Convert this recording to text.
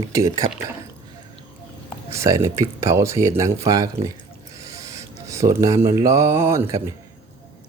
จืดครับ ใส่ในพริกเผาใส่เห็ดนางฟ้าครับนี่ สดน้ำร้อนๆครับนี่